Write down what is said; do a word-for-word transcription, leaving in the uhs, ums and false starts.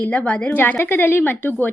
ಇಲ್ಲವಾದರೂ ಜಾತಕದಲ್ಲಿ ಮತ್ತು.